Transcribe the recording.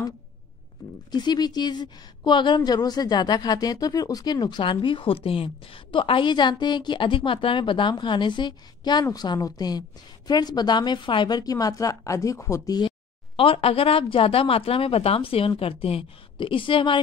किसी भी चीज़ को अगर हम ज़रूरत से ज़्यादा खाते हैं तो फिर उसके नुकसान भी होते हैं। तो आइए जानते हैं कि अधिक मात्रा में बादाम खाने से क्या नुकसान होते हैं। फ्रेंड्स, बादाम में फाइबर की मात्रा अधिक होती है और अगर आप ज़्यादा मात्रा में बादाम सेवन करते हैं तो इससे हमारे